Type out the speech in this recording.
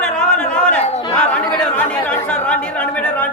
రావాలి రావాలి. రాండి మేడం రాండి, రాండి సార్ రాండి, రాండి మేడం రాండి.